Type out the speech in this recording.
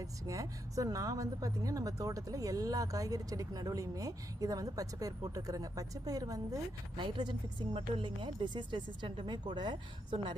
ஆயிடுச்சுங்க. ஸோ நான் வந்து பார்த்திங்கன்னா நம்ம தோட்டத்தில் எல்லா காய்கறி செடிக்கு நடுவுலையுமே இதை வந்து பச்சை பயிர் போட்டுருக்குறேங்க. பச்சை பயிர் வந்து நைட்ரஜன் ஃபிக்ஸிங் மட்டும் இல்லைங்க, டிசீஸ் ரெசிஸ்டண்ட்டுமே கூட. ஸோ நிறைய.